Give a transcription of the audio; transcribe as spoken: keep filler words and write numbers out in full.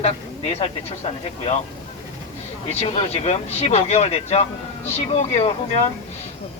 딱 네 살 때 출산을 했고요. 이 친구도 지금 십오 개월 됐죠? 십오 개월 후면.